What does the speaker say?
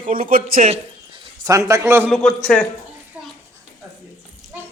লুকোচ্ছে, Santa Claus লুকোচ্ছে।